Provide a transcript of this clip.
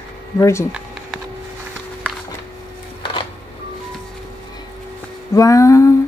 Virgin. One.